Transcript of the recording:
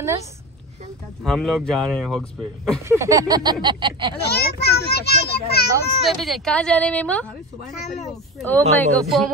हम लोग जा रहे हैं हॉक्स पे। हॉक्स पे भी कहाँ जा रहे हैं मेमो? Oh my God.